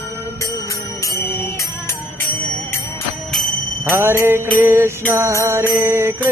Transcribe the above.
Hare Krishna, Hare Krishna.